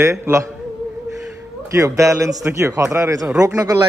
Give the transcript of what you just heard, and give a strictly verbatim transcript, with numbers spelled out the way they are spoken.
ए ल, के हो ब्यालेन्स त के हो, खतरा रहेछ रोक्नको लागि।